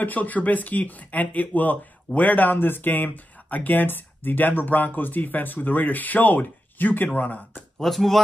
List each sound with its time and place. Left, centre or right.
0.0 s speech: left
7.8 s speech: centre